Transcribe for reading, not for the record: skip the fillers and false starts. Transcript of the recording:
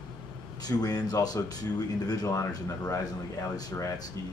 Two wins, also two individual honors in the Horizon League, Allie Suratsky